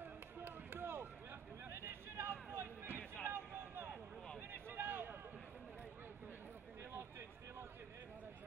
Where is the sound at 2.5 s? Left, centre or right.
Right.